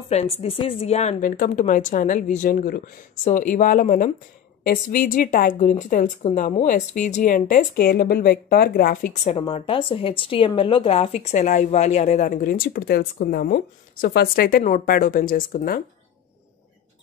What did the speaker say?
Friends, this is Zia and welcome to my channel Vision Guru. So ఇవాళ మనం SVG tag గురించి తెలుసుకుందాము. SVG అంటే scalable vector graphics అనమాట. సో హెచ్టిఎంఎల్లో గ్రాఫిక్స్ ఎలా ఇవ్వాలి అనే దాని గురించి ఇప్పుడు తెలుసుకుందాము. సో ఫస్ట్ అయితే note pad open చేసుకుందాం.